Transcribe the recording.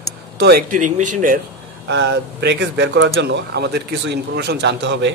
তো একটি রিং মেশিনের ব্রেকেজ বের করার জন্য আমাদের কিছু ইনফরমেশন জানতে হবে।